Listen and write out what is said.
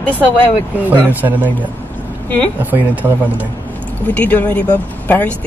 This is where we can go. I thought you didn't say the name yet. Hmm? I thought you didn't tell everyone the name. We did already, but Paris.